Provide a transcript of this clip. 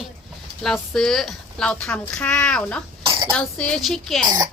เราซื้อเราทำข้าวเนาะเราซื้อ chicken.